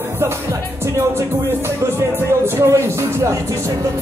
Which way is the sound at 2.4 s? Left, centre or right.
Right.